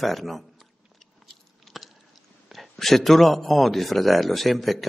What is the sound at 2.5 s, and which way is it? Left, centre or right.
A man's voice, centre.